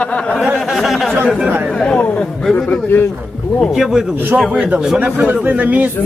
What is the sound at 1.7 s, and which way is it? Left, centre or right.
Speech, centre.